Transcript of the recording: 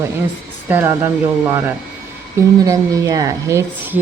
İstər adam yolları. Bilmirəm niyə, heç.